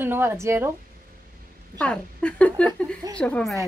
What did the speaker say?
ال noir ديالو. طار. شوفوا معايا.